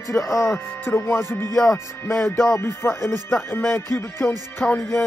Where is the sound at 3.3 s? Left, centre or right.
Left.